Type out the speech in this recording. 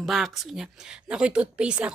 Box. Unya. Nakoy toothpaste sa.